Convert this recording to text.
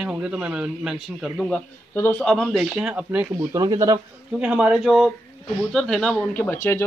होंगे तो मैं मेंशन कर दूंगा। तो दोस्तों अब हम देखते हैं अपने कबूतरों की तरफ, क्योंकि हमारे जो कबूतर थे ना वो उनके बच्चे जो।